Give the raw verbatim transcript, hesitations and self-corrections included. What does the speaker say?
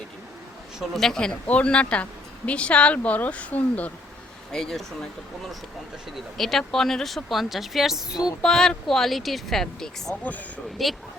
দেখেন ওড়নাটা বিশাল বড়, সুন্দর। এই যে শোনা, এটা পনেরোশো পঞ্চাশে দিলাম। এটা পনেরোশো পঞ্চাশ। সুপার কোয়ালিটির ফ্যাব্রিক্স। অবশ্যই। দেখ।